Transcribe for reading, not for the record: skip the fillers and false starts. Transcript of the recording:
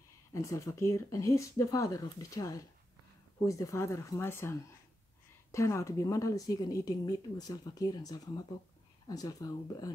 and Salva Kiir, and he's the father of the child, who is the father of my son, turned out to be mentally sick and eating meat with Salva Kiir and Salva Mathok and Salva.